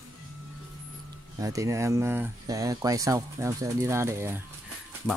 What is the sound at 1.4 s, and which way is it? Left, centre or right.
Speech, centre.